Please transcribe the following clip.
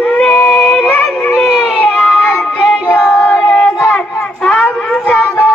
नन्हे नन्हे हाथ जोड़कर हम सब।